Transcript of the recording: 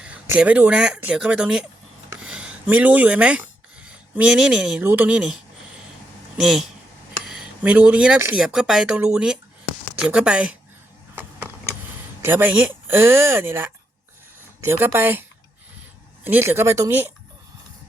เสียบไปดูนะฮะเสียบเข้าไปตรงนี้ มีรูอยู่เห็นไหม มีอันนี้นี่นี่รูตรงนี้นี่ นี่ มีรูตรงนี้แล้วเสียบเข้าไปตรงรูนี้ เสียบเข้าไป เสียบไปอย่างนี้ เออ นี่แหละ เสียบเข้าไป อันนี้เสียบเข้าไปตรงนี้